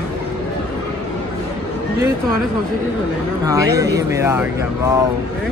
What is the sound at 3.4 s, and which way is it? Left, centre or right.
Speech, centre.